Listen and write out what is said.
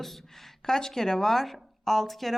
Kaç kere var? 6 kere.